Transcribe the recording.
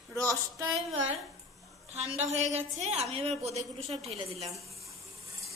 রসটা এবার ঠান্ডা হয়ে গেছে, আমি এবার বোঁদেগুলো সব ঢেলে দিলাম।